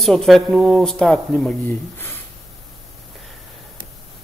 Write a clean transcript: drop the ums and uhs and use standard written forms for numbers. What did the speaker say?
Съответно стават ни магии.